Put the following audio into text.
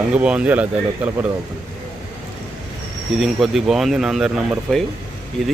రంగు బాగుంది, అలా కలపర తగులుతుంది. ఇది ఇంకొద్ది బాగుంది, నాందార్ నెంబర్ 5. ఇది.